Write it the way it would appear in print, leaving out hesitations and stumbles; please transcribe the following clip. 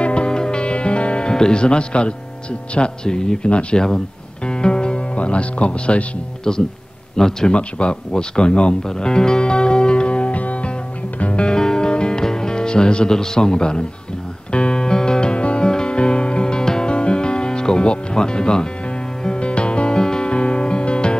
But he's a nice guy to chat to. You can actually have quite a nice conversation. Doesn't know too much about what's going on, but so here's a little song about him. It's called Walk Quietly By.